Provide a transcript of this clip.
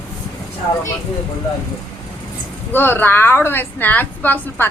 చాలా మంది బళ్ళు. గో రావడమే స్నాక్స్ బాక్సులు.